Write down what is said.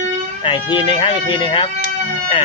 อีกทีนึงครับอีกทีนึงครับ